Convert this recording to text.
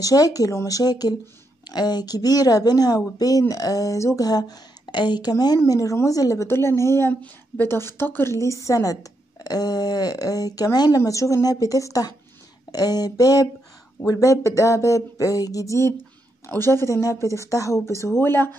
مشاكل ومشاكل كبيرة بينها وبين زوجها. كمان من الرموز اللي بتدل ان هي بتفتقر للسند. كمان لما تشوف انها بتفتح باب، والباب ده باب جديد، وشافت انها بتفتحه بسهولة.